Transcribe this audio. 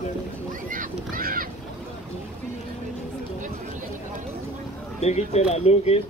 Beritella Loré.